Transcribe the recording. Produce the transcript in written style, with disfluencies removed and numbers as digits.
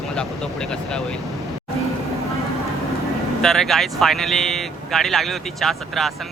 तुम्हाला दाखवतो पुढे कसं काय होईल. तर गाईज, फायनली गाडी लागली होती 4:17.